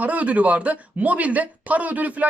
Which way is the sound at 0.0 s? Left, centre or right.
Right.